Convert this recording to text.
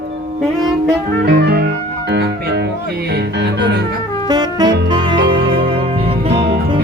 ครับเป็ดโอเคอันตัวหนึ่งครับ โอเค.